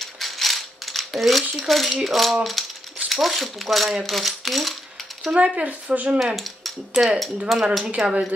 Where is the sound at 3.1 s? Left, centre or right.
Centre.